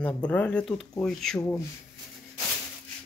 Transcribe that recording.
Набрали тут кое-чего.